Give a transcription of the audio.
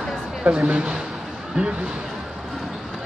Nemlig.